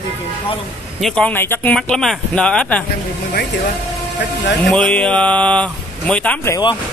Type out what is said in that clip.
Như con này chắc mắc lắm à, NS nè. Mười mấy triệu anh. 18 triệu không?